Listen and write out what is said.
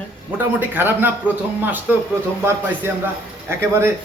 মোটামুটি খারাপ না, প্রথম মাস তো প্রথমবার পাইছি আমরা একেবারে।